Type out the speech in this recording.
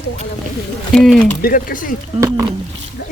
Bigat kasi.